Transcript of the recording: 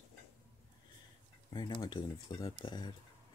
Right now it doesn't feel that bad.